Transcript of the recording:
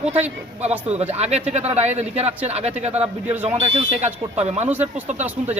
কোথায় বাস্তব কাজ? আগে থেকে তারা ডায়েরিতে লিখে রাখছেন, আগে থেকে তারা বিডিও জমা দিচ্ছেন, সে কাজ করতে হবে। মানুষের প্রস্তাব তারা শুনতে চায়।